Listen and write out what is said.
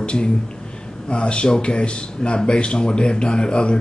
Showcase, not based on what they have done at other